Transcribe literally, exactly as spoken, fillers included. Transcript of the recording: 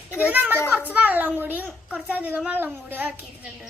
ഇതിൽ നമ്മൾ കുറച്ച് വെള്ളം കൂടി, കുറച്ചധികം വെള്ളം കൂടി ആക്കിയിട്ടുണ്ട്.